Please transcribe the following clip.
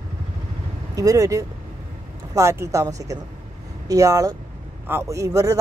ഇവരൊരു ഫ്ലാറ്റിൽ താമസിക്കുന്നു. ഇയാൾ ഇവർ.